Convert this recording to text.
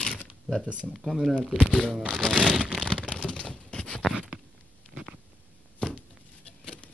Leteszem a kamerát egy pillanatra.